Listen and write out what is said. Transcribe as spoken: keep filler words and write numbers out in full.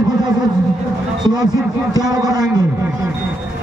सुरक्षित तैयार कराएंगे।